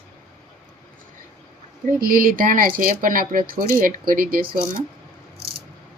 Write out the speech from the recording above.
આપણે લીલી ધાણા છે એ પણ આપણે થોડી એડ કરી દઈશું આમાં.